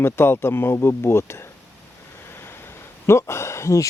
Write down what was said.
Метал там мав би бути. Ну, нічого.